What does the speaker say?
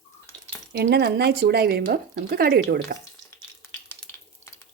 എണ്ണ നന്നായി ചൂടായി വരുമ്പോൾ നമുക്ക് കടുക് ഇട്ട് കൊടുക്കാം.